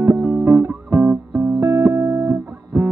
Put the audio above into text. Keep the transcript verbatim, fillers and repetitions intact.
(no speech)